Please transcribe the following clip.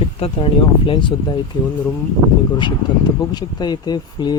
शकतात आणि ऑफलाईनसुद्धा इथे येऊन रूम बुकिंग करू शकतात. तर बघू शकता, इथे फ्ली.